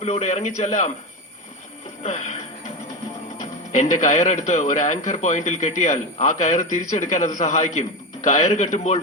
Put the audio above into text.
ഇറങ്ങിച്ചെല്ലാം. എന്റെ കയറെടുത്ത് ഒരു ആങ്കർ പോയിന്റിൽ കെട്ടിയാൽ ആ കയറ് തിരിച്ചെടുക്കാൻ അത് സഹായിക്കും. കയറ് കെട്ടുമ്പോൾ.